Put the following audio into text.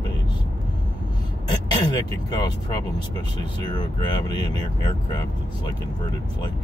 Space. That can cause problems, especially zero gravity and aircraft. It's like inverted flight.